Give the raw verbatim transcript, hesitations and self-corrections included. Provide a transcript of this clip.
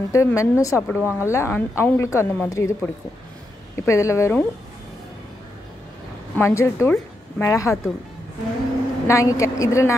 வந்துட்டு மென்று சாப்பிடுவாங்கள்ல, அந் அவங்களுக்கு அந்த மாதிரி இது பிடிக்கும். இப்போ இதில் வெறும் மஞ்சள் தூள், மிளகாத்தூள் நான் இங்கே இதில் நான்.